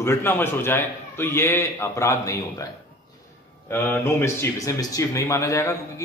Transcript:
दुर्घटनावश हो जाए तो ये अपराध नहीं होता है। नो मिसचीफ, इसे मिसचीफ नहीं माना जाएगा क्योंकि।